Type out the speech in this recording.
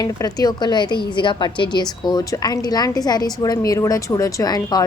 And ప్రతి ఒక్కరు అయితే ఈజీగా పర్చేజ్ చేసుకోవచ్చు. అండ్ ఇలాంటి శారీస్ కూడా మీరు కూడా చూడొచ్చు. అండ్.